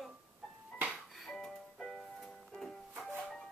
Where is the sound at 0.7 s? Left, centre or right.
Centre.